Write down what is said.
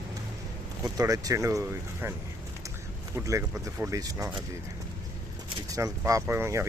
కొత్తోడు వచ్చిండు అని ఫుడ్ లేకపోతే ఫుడ్ ఇచ్చినాం, అది ఇది ఇచ్చినందుకు పాపం.